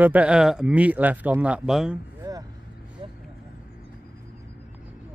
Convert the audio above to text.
A bit of meat left on that bone. Yeah, definitely.